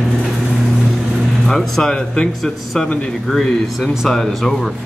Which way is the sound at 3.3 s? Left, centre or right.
Centre.